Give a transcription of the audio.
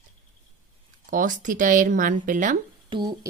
Cos theta এর মান পেলাম 2।